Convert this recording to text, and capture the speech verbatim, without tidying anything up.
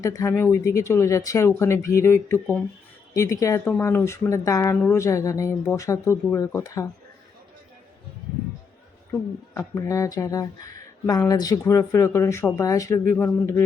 থামে ওইদিকে চলে যাচ্ছে, আর ওখানে ভিড়ও একটু কম। এদিকে এত মানুষ, মানে দাঁড়ানোরও জায়গা নেই, বসা তো দূরের কথা। তো আপনারা যারা বাংলাদেশে ঘোরাফেরা করেন সবাই আসলে বিমানবন্দরে।